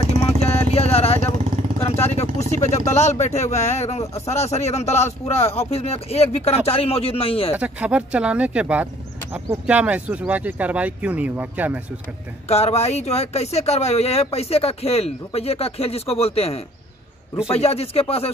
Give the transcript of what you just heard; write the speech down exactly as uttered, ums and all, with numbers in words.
की मांग किया लिया जा रहा है। जब कर्मचारी के कुर्सी पे जब दलाल बैठे हुए हैं, एकदम सरासरी एकदम दलाल, पूरा ऑफिस में एक भी कर्मचारी मौजूद नहीं है। अच्छा, खबर चलाने के बाद आपको क्या महसूस हुआ कि कार्रवाई क्यों नहीं हुआ, क्या महसूस करते हैं? कार्रवाई जो है कैसे कार्रवाई हो, ये है पैसे का खेल, रुपये का खेल जिसको बोलते हैं। रुपया जिसके पास है।